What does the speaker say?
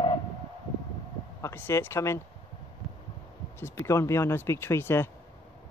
I can see it's coming. Just be gone behind those big trees there.